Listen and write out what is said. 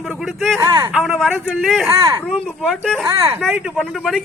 Number கொடுத்து அவனை வர சொல்லி ரூம் போட்டு நைட்டு 12 மணிக்கு.